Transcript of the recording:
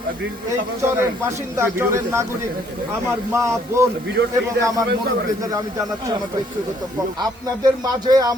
এই চরের বাসিন্দা, চরের নাগরিক, আমার মা বোন এবং আমার মুরব্বীদের আমি জানাচ্ছি আমার ব্যক্তিগত আপনাদের মাঝে।